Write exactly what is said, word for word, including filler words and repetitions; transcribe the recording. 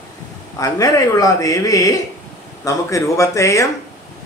അങ്ങനെയുള്ള ദേവി നമുക്ക് രൂപത്തെയും